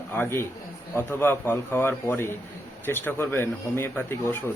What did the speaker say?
আগে অথবা ফল খাওয়ার পরে চেষ্টা করবেন হোমিওপ্যাথিক ওষুধ।